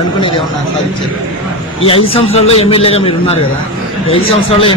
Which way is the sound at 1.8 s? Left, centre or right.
Centre.